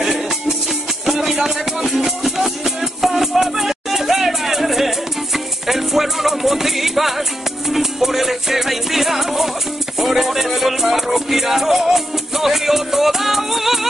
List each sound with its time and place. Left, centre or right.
0.0 s music: centre
1.3 s music: centre